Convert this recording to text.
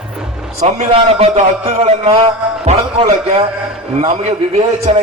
ಸಂವಿಧಾನಬದ್ಧ ಹಕ್ಕುಗಳನ್ನ ಪಡೆದುಕೊಳ್ಳಕ್ಕೆ ನಮಗೆ ವಿವೇಚನೆ.